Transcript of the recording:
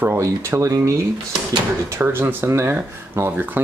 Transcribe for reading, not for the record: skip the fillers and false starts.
For all utility needs, keep your detergents in there and all of your cleaning.